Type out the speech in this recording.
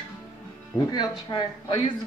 Okay, I'll try. I'll use.